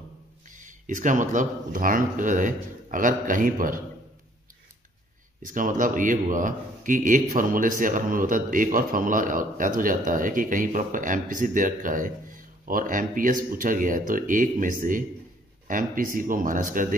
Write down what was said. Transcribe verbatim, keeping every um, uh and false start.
इसका मतलब उदाहरण है, अगर कहीं पर, इसका मतलब ये हुआ कि एक फार्मूले से अगर हमें बता एक और फार्मूला याद हो जाता है कि कहीं पर आपका एमपीसी दे रखा है और एमपीएस पूछा गया है, तो एक में से एमपीसी को माइनस कर।